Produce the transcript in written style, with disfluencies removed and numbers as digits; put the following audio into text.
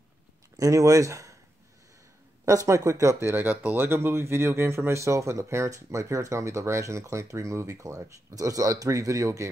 Anyways, that's my quick update. I got the Lego Movie video game for myself, and my parents got me the Ratchet and Clank 3 movie collection. 3 video game.